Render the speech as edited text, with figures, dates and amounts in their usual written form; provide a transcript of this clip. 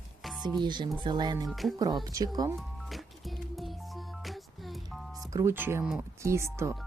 Свіжим зеленим укропчиком. Скручуємо тісто.